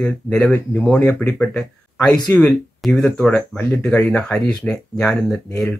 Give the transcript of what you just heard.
നിലവിൽ ന്യൂമോണിയ പിടിപെട്ട് ICUവിൽ ജീവിതത്തോടെ മല്ലിട്ട് കഴിയുന്ന ഹരീഷിനെ ഞാനിന്ന് നേരിൽ.